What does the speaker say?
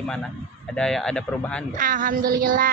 Gimana? Ada perubahan nggak? Alhamdulillah.